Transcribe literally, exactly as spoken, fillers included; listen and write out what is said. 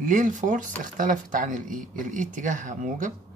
ليه ال force اختلفت عن ال E؟ ال E اتجاهها موجب.